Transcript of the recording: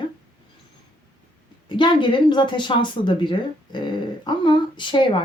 Gel gelelim zaten şanslı da biri. Ama şey var.